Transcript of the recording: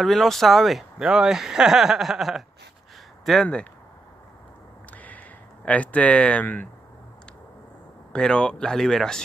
Alvin lo sabe. Míralo ahí. ¿Entiendes? Pero la liberación.